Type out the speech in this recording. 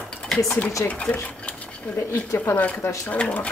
kesilecektir. Böyle ilk yapan arkadaşlar muhakkak.